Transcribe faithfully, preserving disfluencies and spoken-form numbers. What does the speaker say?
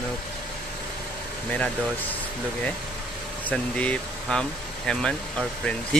लोग मेरा दोस्त लोग है संदीप, हम, हेमंत और प्रिंस।